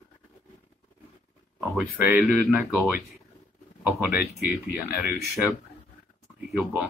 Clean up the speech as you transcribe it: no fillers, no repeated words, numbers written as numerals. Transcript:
Ahogy fejlődnek, ahogy akad egy-két ilyen erősebb, akik jobban.